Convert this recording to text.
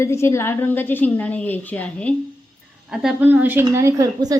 तिचे लाल रंगाचे शेंगदाणे घ्यायचे आहे. आता आपण शेंगदाणे खरपूस.